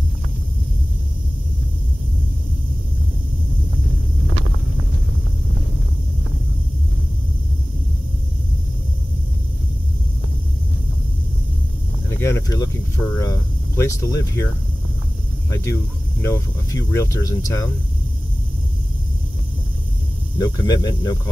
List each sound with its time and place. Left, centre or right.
12.2 s a sound: centre
15.5 s speech: centre
20.3 s speech: centre